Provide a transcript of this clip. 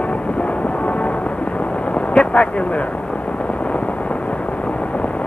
Get back in there.